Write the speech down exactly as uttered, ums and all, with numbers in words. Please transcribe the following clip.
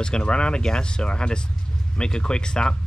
Was gonna run out of gas, so I had to make a quick stop.